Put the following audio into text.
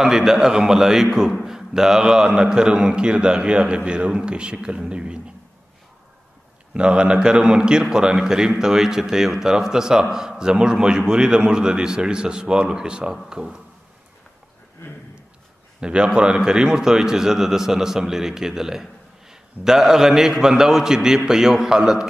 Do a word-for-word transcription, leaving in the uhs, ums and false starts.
باندې د هغه ملایکو د هغه نکر منکر د هغې هغه بیرونکی شکل نه ویني. نو هغه نکر منکر قرآن کریم ته وایي چې ته یو طرف ته سه، زموږ مجبوري ده، موږ د دې سړي سره سوال او حساب کوو. نو بیا قرآن کریم ورته وایي چې زه د ده څخه نه سم لرې کېدلی. دا هغه نیک بنده و چې دی په یو حالت.